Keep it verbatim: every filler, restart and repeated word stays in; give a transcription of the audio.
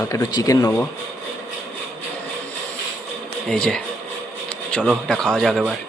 কালকে একটু চিকেন নেবো। এই যে চলো এটা খাওয়া যাক এবার।